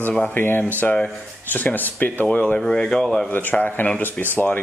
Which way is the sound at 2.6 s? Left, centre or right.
Centre.